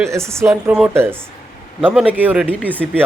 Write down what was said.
SS land promoters. நம்ம இன்னைக்கு ஒரு டிடிசிபி.